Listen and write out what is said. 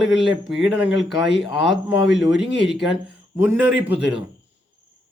പീഡനങ്ങൾക്കായി ആത്മാവിൽ ഒരുങ്ങിയിരിക്കാൻ മുന്നറിയിപ്പ് തരുന്നു.